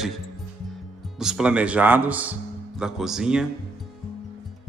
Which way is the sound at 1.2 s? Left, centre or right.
Centre.